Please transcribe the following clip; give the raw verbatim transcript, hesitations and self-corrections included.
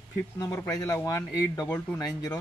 Fifth number prize ହେଲା one eight double two nine zero.